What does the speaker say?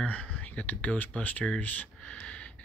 You got the Ghostbusters.